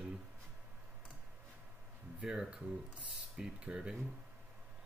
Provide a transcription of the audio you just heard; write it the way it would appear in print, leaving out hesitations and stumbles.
Vehicle speed curbing.